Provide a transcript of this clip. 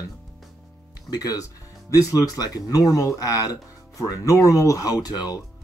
Because this looks like a normal ad for a normal hotel.